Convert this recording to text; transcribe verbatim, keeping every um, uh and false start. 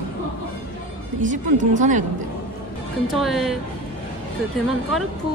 이십 분 등산해야 된대요. 근처에 그 대만 까르푸.